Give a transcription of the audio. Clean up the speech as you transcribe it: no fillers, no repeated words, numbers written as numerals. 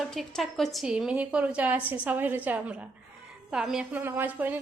ঠিকঠাক করছি, মেহিকও রোজা আছে, সবাই রোজা আমরা। তো আমি এখনও নামাজ পড়িনি।